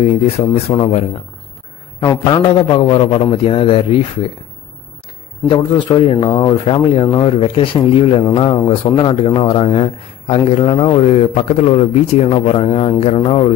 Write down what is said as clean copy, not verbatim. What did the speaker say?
இது. So miss பண்ண பாருங்கள். நம்ம 12வதாக பார்க்க போகிற படம் பார்த்தீங்கன்னா த ரீஃபு. இந்த படத்தோட ஸ்டோரி என்ன, ஒரு ஃபேமிலி என்ன ஒரு வெக்கேஷன் லீவில் என்னன்னா அவங்க சொந்த நாட்டுக்கு என்ன வராங்க. அங்கே இல்லைன்னா ஒரு பக்கத்தில் ஒரு பீச்சுக்கு என்ன போகிறாங்க. அங்கே இல்லைன்னா ஒரு